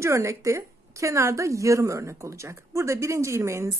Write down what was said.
Örnekte kenarda yarım örnek olacak. Burada birinci ilmeğin